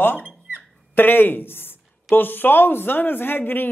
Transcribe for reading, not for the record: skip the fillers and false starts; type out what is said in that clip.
Tô só usando as regrinhas.